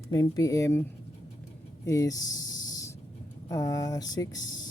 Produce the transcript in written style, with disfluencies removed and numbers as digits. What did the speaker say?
Main PM is 6.